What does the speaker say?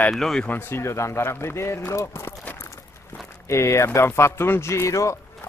Bello, vi consiglio di andare a vederlo. E abbiamo fatto un giro.